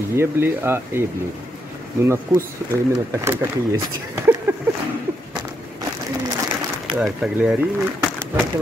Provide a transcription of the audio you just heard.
Ебли, а эбли. Ну, на вкус именно такой, как и есть. Так, таглиарини.